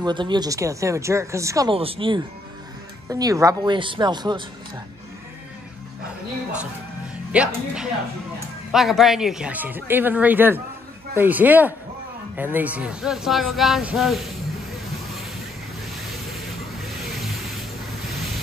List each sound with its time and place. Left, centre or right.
0.0 s speech: centre
7.3 s speech: centre
16.3 s a sound: centre